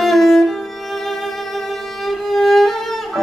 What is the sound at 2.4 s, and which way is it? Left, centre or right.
Music, centre.